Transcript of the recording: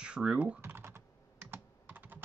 True.